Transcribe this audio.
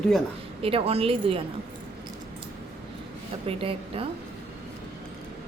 2 আনা। এটা অনলি 2 আনা। তারপর এটা একটা।